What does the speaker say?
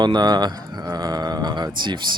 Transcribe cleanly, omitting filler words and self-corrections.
На ці всі.